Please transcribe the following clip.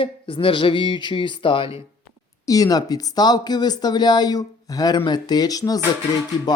з нержавіючої сталі. І на підставки виставляю герметично закриті банки.